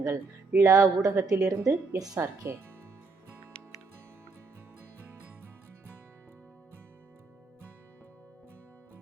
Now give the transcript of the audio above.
ஊடகத்திலிருந்து SRK.